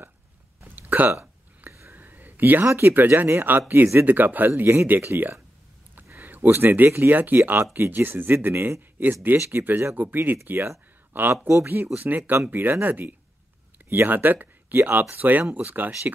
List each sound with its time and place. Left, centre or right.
0.7 s hiccup: right
1.7 s whispering: right
2.0 s a sound: right
2.6 s speech: right